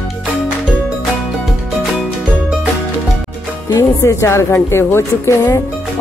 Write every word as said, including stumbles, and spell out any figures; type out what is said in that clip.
तीन से चार घंटे हो चुके हैं।